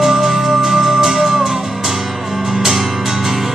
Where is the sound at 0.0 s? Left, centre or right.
Centre.